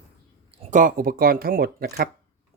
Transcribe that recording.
ก็อุปกรณ์ทั้งหมดนะครับ